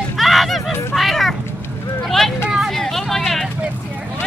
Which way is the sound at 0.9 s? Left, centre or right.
Centre.